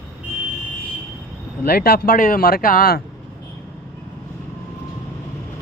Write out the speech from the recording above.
Light off ಮಾಡಿ ಮರಕ.